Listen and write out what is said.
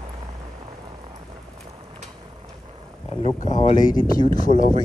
And look, Our Lady Beautiful over